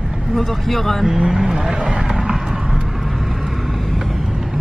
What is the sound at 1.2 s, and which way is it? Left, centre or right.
Speech, centre.